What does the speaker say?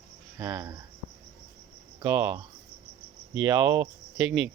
ก็ เดี๋ยวเทคนิค